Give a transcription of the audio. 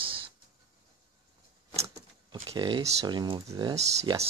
Okay, so remove this. Yes.